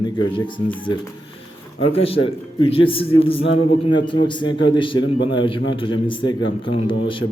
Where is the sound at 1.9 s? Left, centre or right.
Left.